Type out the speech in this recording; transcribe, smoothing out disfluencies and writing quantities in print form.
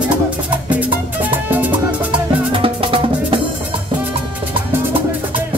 (no speech)